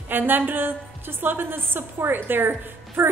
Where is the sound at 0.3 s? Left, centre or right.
Right.